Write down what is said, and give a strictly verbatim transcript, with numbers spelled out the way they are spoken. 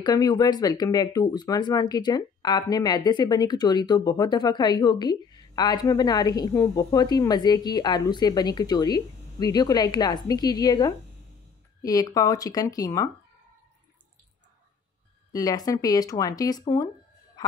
Welcome viewers, welcome back to Uzma Rizwan kitchen. आपने मैदे से बनी कचौरी तो बहुत दफ़ा खाई होगी। आज मैं बना रही हूँ बहुत ही मज़े की आलू से बनी कचौरी। वीडियो को लाइक लाजमी कीजिएगा। एक पाव चिकन कीमा, लहसुन paste one teaspoon.